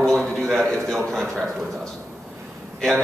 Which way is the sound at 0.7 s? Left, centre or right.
Centre.